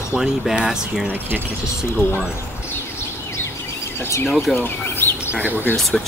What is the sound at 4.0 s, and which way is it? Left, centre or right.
Speech, left.